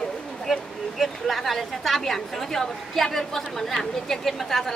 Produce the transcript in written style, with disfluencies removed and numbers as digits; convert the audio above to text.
Gate खुला हालेर चाबी हामीसँग थियो। अब क्याबहरू पसल भनेर हामीले त्यहाँ गेटमा चाचा।